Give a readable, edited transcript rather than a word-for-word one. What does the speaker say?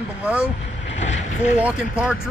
Below, full walk-in partridge.